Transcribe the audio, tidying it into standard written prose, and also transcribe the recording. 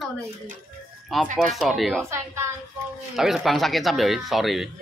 Apa sorry kok? Tapi sebangsa kecap ya, sorry.